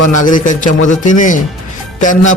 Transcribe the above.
नागरिकांच्या मदतीने त्यांना.